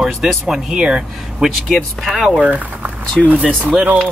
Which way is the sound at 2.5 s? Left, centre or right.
Right.